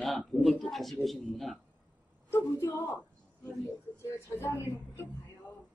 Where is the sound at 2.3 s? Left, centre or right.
Left.